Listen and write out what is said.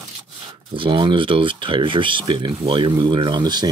As long as those tires are spinning while you're moving it on the sand.